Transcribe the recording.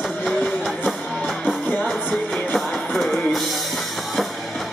Can't see in my face.